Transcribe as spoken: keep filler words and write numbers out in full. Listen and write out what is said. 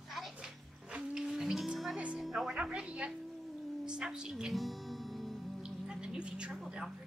Got it. Let me get some on this end. No, we're not ready yet. Stop shaking. You got the Newfie tremble down pretty.